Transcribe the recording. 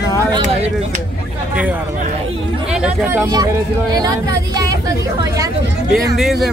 Nada, imagínense. Qué barbaridad. Es que estas mujeres sí lo dejan. El otro día eso dijo ya. Bien dice.